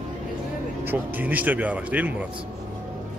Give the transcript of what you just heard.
Çok geniş de bir araç değil mi Murat?